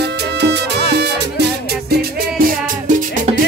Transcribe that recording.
Caminar me hacen pelear.